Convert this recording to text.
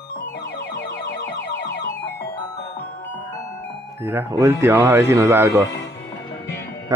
Mira, última, vamos a ver si nos da algo.